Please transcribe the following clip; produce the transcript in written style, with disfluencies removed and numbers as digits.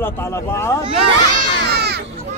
على بعض؟ لا.